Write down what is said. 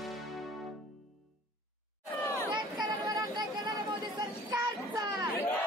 शेतकऱ्यांवर अन्याय करणाऱ्या मोदी सरकारचा.